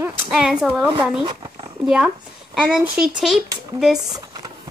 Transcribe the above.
And it's a little bunny. Yeah. And then she taped this.